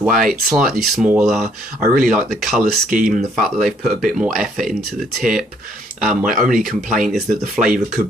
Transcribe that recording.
Way. It's slightly smaller. I really like the colour scheme and the fact that they've put a bit more effort into the tip. My only complaint is that the flavour could